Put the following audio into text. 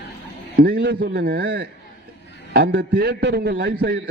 நீங்களே சொல்லுங்க, அந்த தியேட்டர் உங்க லைஃப்.